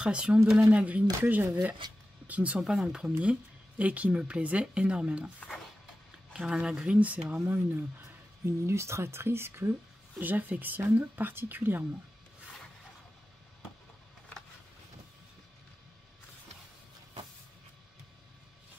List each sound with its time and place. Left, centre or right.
0.0 s speech: centre
1.2 s speech: right
1.8 s speech: right
2.2 s speech: right
2.6 s speech: centre
6.3 s speech: centre
7.0 s speech: right
7.4 s speech: right
10.1 s speech: right